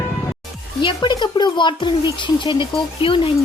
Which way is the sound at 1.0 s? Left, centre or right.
Left.